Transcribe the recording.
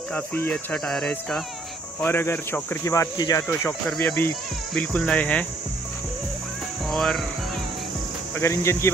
काफ़ी अच्छा टायर है इसका। और अगर शॉकर की बात की जाए तो शॉकर भी अभी बिल्कुल नए हैं। और अगर इंजन की